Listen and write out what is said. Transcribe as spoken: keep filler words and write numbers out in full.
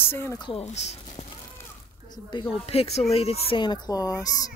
Santa Claus. It's a big old pixelated Santa Claus.